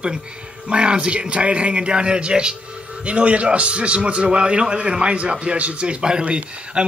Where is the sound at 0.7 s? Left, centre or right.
Right.